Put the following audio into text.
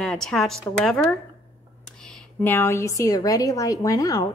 Attach the lever. Now you see the ready light went out.